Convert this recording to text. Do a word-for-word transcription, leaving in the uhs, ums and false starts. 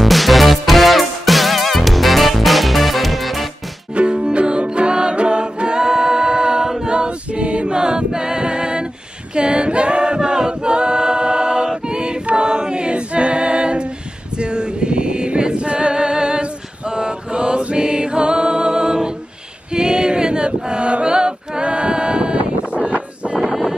No power of hell, no scheme of man can ever pluck me from his hand till he returns or calls me home. Here in the power of Christ I stand.